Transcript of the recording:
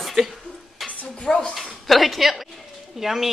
It's so gross. But I can't wait. Yummy.